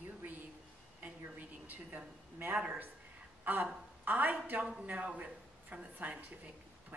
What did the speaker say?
You read and you're reading to them matters. I don't know it from the scientific point.